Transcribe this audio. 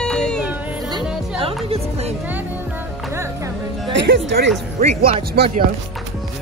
I don't think it's clean. It's dirty as freak. Watch, watch, y'all.